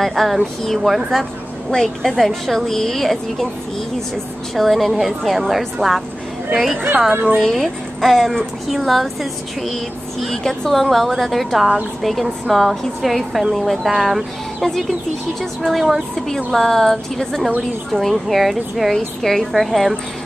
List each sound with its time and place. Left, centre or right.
0.0 s a woman's voice: centre
4.6 s a woman's voice: centre
7.3 s a woman's voice: centre